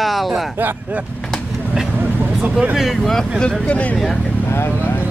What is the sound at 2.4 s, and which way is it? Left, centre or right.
Speech, right.